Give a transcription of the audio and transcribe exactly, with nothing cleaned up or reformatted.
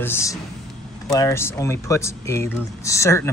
Polaris only puts a certain